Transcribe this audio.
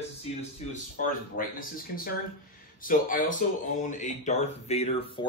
To see this too as far as brightness is concerned. So I also own a Darth Vader.